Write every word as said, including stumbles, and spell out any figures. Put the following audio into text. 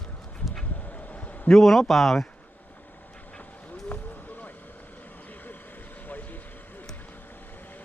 อยู่บนน้อป่าไหม